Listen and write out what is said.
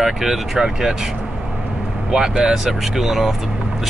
I could to try to catch white bass that were schooling off the